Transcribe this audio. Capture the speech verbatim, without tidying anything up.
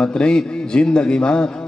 मात्रै जिन्दगीमा।